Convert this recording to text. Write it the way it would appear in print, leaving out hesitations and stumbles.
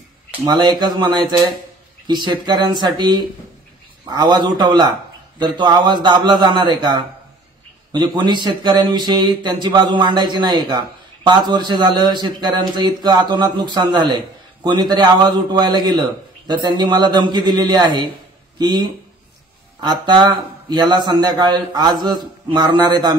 मला एकच म्हणायचं आहे की शेतकऱ्यांसाठी आवाज उठवला तर तो आवाज दाबला जाणार आहे का? म्हणजे कोणीच शेतकऱ्यांविषयी त्यांची बाजू मांडायची नाही का? 5 वर्ष झालं शेतकऱ्यांचं इतकं अतोनात नुकसान झालंय, कोणीतरी आवाज उठवायला गेलं तर त्यांनी मला धमकी दिलेली आहे की आता याला संध्याकाळ आजच मारणार आहेत आम्ही.